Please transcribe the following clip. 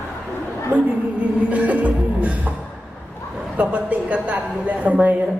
ไม่ดี ปกติก็สั่นอยู่แล้ว ทำไมอะ